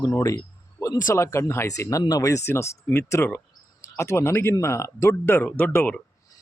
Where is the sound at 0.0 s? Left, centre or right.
Left.